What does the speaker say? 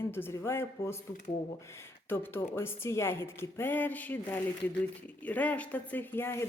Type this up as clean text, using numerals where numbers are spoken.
Він дозріває поступово. Тобто ось ці ягідки перші, далі підуть решта цих ягід.